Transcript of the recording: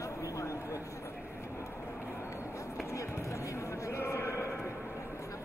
Минимум 2 часа. Нет, со временем.